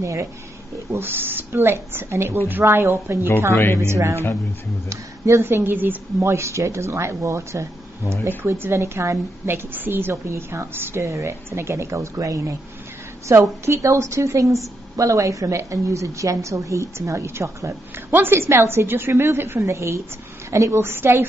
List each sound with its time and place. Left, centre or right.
0.0 s a woman's voice: right
0.9 s a woman's voice: right
3.5 s speech: left
3.8 s a woman's voice: right
6.2 s a woman's voice: right
8.3 s a woman's voice: right
9.7 s a woman's voice: right
10.2 s a woman's voice: right
18.1 s a woman's voice: right
20.8 s a woman's voice: right